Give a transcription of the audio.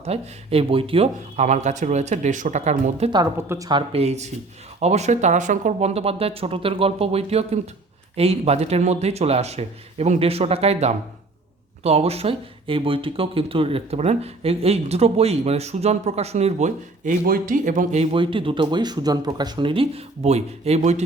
এই বইটিও আমার কাছে রয়েছে 150 টাকার মধ্যে, তার উপর তো ছাড় পেয়েছি। অবশ্যই তারাশঙ্কর বন্দ্যোপাধ্যায়ের ছোটদের গল্প বইটিও কিন্তু এই বাজেটের মধ্যেই চলে আসে এবং 150 টাকায় দাম। তো অবশ্যই এই বইটিকেও কিন্তু রাখতে পারেন। এই দুটো বই মানে সুজন প্রকাশনীর বই, এই বইটি এবং এই বইটি দুটো বই সুজন প্রকাশনীরই বই। এই বইটি।